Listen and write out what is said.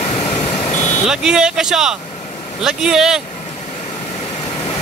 لڳی ہے کشا، لڳی ہے۔